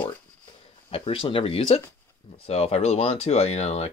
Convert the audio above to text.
I personally never use it, so if I really wanted to, I